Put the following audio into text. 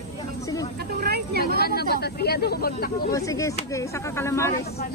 Sige. Katong rice niya, Daghan na ba siya do magtako. Oh, sige, sige. Isa ka calamares.